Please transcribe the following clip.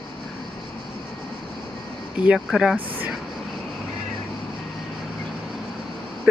Якраз.